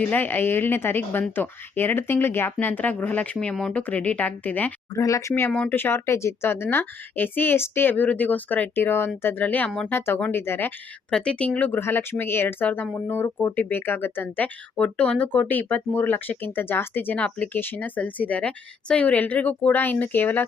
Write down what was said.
July 7ನೇ ತಾರೀಕು ಬಂತು. 2 ತಿಂಗಳು ಗ್ಯಾಪ್ ನಂತರ ಗೃಹಲಕ್ಷ್ಮಿ ಅಮೌಂಟು ಕ್ರೆಡಿಟ್ ಆಗ್ತಿದೆ. ಗೃಹಲಕ್ಷ್ಮಿ ಅಮೌಂಟು ಶಾರ್ಟೇಜ್ ಇತ್ತು, ಅದನ್ನು SC ST ಅಭಿವೃದ್ಧಿಗೋಸ್ಕರ ಇಟ್ಟಿರೋ ಅಂಥದ್ರಲ್ಲಿ ಅಮೌಂಟ್ನ ತಗೊಂಡಿದ್ದಾರೆ. ಪ್ರತಿ ತಿಂಗಳು ಗೃಹಲಕ್ಷ್ಮಿಗೆ 2300 ಕೋಟಿ ಬೇಕಾಗುತ್ತಂತೆ. ಒಟ್ಟು 1 ಕೋಟಿ 23 ಲಕ್ಷಕ್ಕಿಂತ ಜಾಸ್ತಿ ಜನ ಅಪ್ಲಿಕೇಶನ್ನ ಸಲ್ಲಿಸಿದ್ದಾರೆ. ಸೊ ಇವರೆಲ್ಲರಿಗೂ ಕೂಡ ಇನ್ನು ಕೇವಲ.